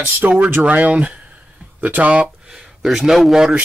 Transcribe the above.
Storage around the top. There's no water.